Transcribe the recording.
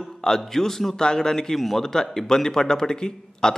ఆ జ్యూస్ను తాగడానికి మొదట ఇబ్బంది పడ్డప్పటికీ ఆ